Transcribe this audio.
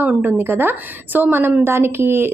ఉంటుంది కదా. సో మనం దానికి